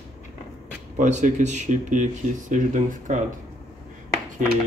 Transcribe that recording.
Pode ser que esse chip aqui esteja danificado, que